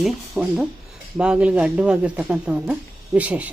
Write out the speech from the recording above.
ಇಲ್ಲಿ ಒಂದು ಬಾಗಿಲಿಗೆ ಅಡ್ಡವಾಗಿರ್ತಕ್ಕಂಥ ಒಂದು ವಿಶೇಷ.